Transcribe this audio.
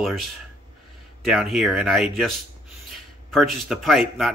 Down here, and I just purchased the pipe, not